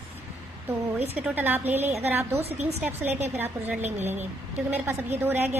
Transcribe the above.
तो इसके टोटल आप ले लें। अगर आप 2 से 3 स्टेप्स लेते हैं फिर आपको रिजल्ट नहीं मिलेंगे, क्योंकि मेरे पास अब ये 2 रह गए।